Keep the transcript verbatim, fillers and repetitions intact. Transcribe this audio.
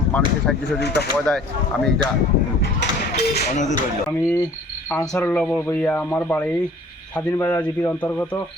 মানুষের সাহায্য সহযোগিতা পাওয়া যায়, আমি এটা অনুরোধ রইল। আমি আনসারুল্লাহ বড়ভূইয়া, আমার বাড়ি স্বাধীন বাজার জিপির অন্তর্গত।